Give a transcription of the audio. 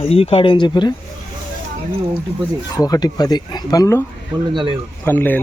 ఈ కాడ ఏం చెప్పారు? 1.10. 1.10. పనులు? పనులు ఇంకా లేదు. పనులు.